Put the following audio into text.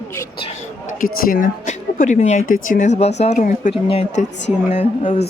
Бачите, такі ціни. Ну, порівняйте ціни з базаром і порівняйте ціни з